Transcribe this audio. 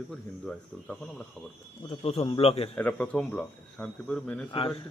Hindu high school, তখন আমরা খবর পাই। ওটা প্রথম ব্লকের? এটা প্রথম ব্লক, শান্তিপুর মিউনিসিপ্যালিটি।